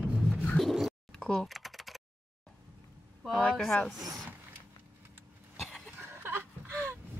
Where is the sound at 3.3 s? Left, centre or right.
Centre.